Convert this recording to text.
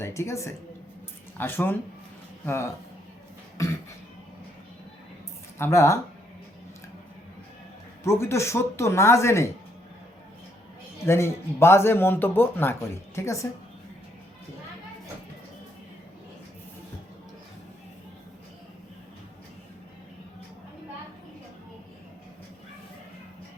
ঠিক আছে? আসুন আমরা প্রকৃত সত্য না জেনে জানি বাজে মন্তব্য না করি, ঠিক আছে?